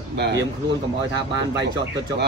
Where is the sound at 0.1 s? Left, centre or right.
Right.